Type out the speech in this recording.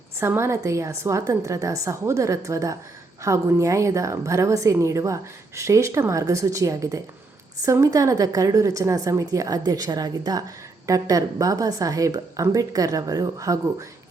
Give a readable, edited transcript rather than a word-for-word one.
ಸಮಾನತೆಯ, ಸ್ವಾತಂತ್ರ್ಯದ, ಸಹೋದರತ್ವದ ಹಾಗೂ ನ್ಯಾಯದ ಭರವಸೆ ನೀಡುವ ಶ್ರೇಷ್ಠ ಮಾರ್ಗಸೂಚಿಯಾಗಿದೆ. ಸಂವಿಧಾನದ ಕರಡು ರಚನಾ ಸಮಿತಿಯ ಅಧ್ಯಕ್ಷರಾಗಿದ್ದ ಡಾಕ್ಟರ್ ಬಾಬಾ ಸಾಹೇಬ್ ಅಂಬೇಡ್ಕರ್ರವರು ಹಾಗೂ.